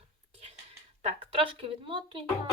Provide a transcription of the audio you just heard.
Так, трошки відмотуємо.